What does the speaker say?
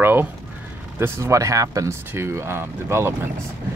This is what happens to developments.